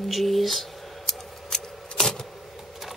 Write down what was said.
Jeez.